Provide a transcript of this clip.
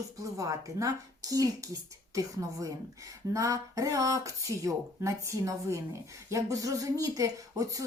Впливати на кількість тих новин, на реакцію на ці новини. Якби зрозуміти оцю.